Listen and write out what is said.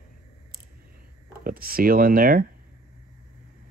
Put the seal in there.